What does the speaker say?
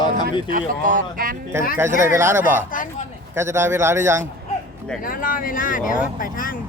ทำพิธี ประกอบกัน ใกล้จะได้เวลาแล้วบ่ ใกล้จะได้เวลาหรือยัง เดี๋ยวรอเวลาเดี๋ยวไปทาง